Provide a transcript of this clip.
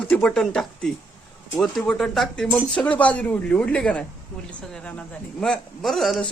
वरती बटन टाकती, वरती बटन टाकते, मग सगळी बाजरी उडली. उडली का नाही? उरली, सगळे रानात झाले. मग बरं झालं.